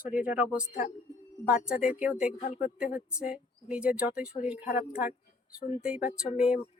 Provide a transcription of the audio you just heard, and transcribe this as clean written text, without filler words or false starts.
শরীরের অবস্থা, বাচ্চাদেরকেও দেখভাল করতে হচ্ছে। নিজের যতই শরীর খারাপ থাক, শুনতেই পাচ্ছ মেয়ে।